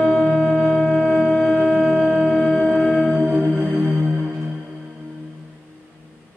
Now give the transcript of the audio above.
(no speech)